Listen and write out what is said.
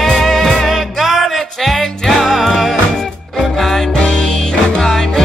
Gonna change us. Goodbye me, goodbye me.